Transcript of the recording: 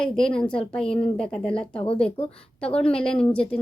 ಇದೆ. ನಾನು ಸ್ವಲ್ಪ ಏನೇನು ಬೇಕು ಅದೆಲ್ಲ ತೊಗೋಬೇಕು. ತೊಗೊಂಡ್ಮೇಲೆ ನಿಮ್ಮ ಜೊತೆ.